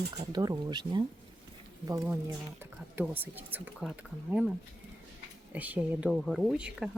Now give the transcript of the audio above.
Сумка дорожня, балонієва така досить цупка тканина. Ще є довга ручка.